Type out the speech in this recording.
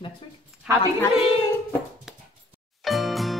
Next week. Happy knitting!